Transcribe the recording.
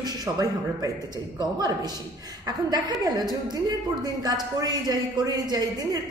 সবাই আমরা পাইতে চাই, কম আর বেশি। এখন দেখা গেল যে দিনের পর দিন কাজ করেই যাই, করেই যাই, দিনের।